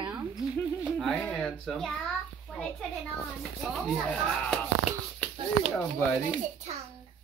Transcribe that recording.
Hi, handsome. Yeah, when I turn it on. Oh. Yeah. There you go, buddy. That's its tongue.